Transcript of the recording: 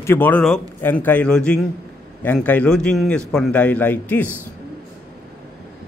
একটি বড় রোগ অ্যাঙ্কাইলোজিং স্পন্ডাইলাইটিস।